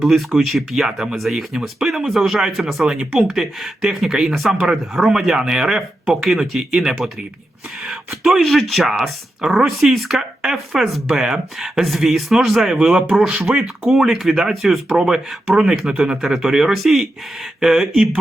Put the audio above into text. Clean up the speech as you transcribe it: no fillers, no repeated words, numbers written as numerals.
Блискуючи п'ятами за їхніми спинами залишаються населені пункти, техніка і насамперед громадяни РФ, покинуті і непотрібні. В той же час російська ФСБ, звісно ж, заявила про швидку ліквідацію спроби проникнути на територію Росії і